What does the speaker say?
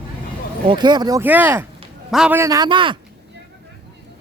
โอเคโอเค มาพยานานมา